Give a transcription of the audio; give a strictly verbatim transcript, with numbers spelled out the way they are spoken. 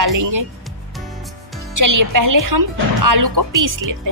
डालेंगे। चलिए पहले हम आलू को पीस लेते हैं।